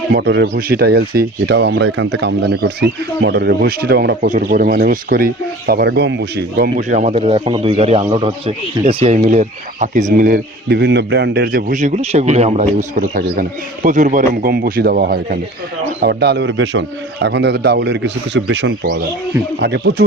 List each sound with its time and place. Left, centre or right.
0.1 s speech: right